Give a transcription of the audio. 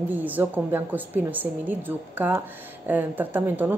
Viso con biancospino e semi di zucca, trattamento